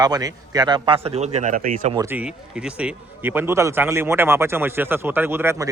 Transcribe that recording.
गाभण आहे ते आता 5-6 दिवस घेणार. आता ही समोरची ही दिसते, ही पण दुधाला चांगली मोठ्या मापाच्या म्हशी असतात. स्वतः गुजरातमध्ये.